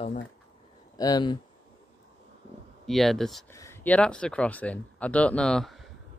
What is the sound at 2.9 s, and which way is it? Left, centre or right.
Speech, centre.